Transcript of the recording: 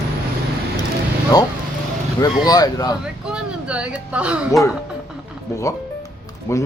어? 왜 뭐가 얘들아? 왜 꾸몄는지 알겠다. 뭘? 뭐가? 뭔?